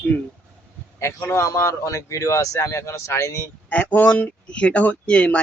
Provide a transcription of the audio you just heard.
এখনো আমার অনেক ভিডিও আছে, আমি এখনো ছাড়িনি। এখন সেটা হচ্ছে।